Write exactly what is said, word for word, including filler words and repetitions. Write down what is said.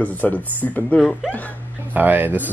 Because it started seeping through. All right, this is.